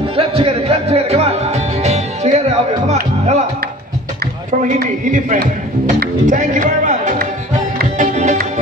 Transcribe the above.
Clap together, come on. Together, okay, come on. Hello. From Hindi friend. Thank you very much.